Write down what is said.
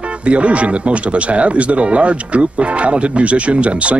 The illusion that most of us have is that a large group of talented musicians and singers.